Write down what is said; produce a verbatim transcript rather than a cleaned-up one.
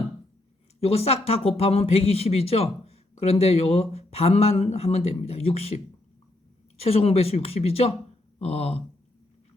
요거 싹 다 곱하면 백이십이죠. 그런데 요거 반만 하면 됩니다. 육십. 최소 공배수 육십이죠. 어.